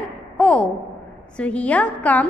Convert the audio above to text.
O. So here come.